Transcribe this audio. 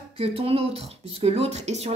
Que ton autre, puisque l'autre est sur